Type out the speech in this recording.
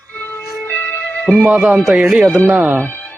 ಉನ್ಮಾದ ಅಂತ ಹೇಳಿ ಅದನ್ನ.